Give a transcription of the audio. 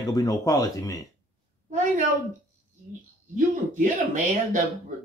Ain't gonna be no quality men. Well, you know, you can get a man.